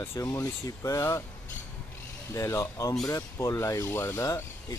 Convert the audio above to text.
Municipal de los Hombres por la Igualdad y